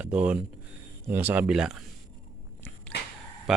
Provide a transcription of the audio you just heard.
Doon hanggang sa kabila.